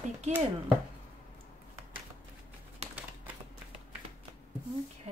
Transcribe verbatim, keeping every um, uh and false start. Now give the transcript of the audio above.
Begin. Okay.